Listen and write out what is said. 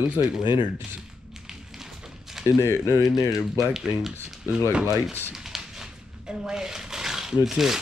It looks like lanterns. In there, no, in there, they're black things. Those are like lights. And where? In the tent.